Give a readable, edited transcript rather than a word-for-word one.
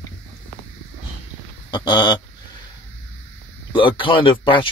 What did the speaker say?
A kind of battery.